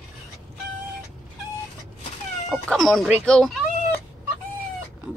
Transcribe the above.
Oh, come on, Rico.